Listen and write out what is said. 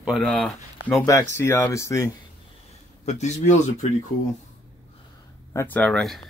But no back seat, obviously. But these wheels are pretty cool. That's all right.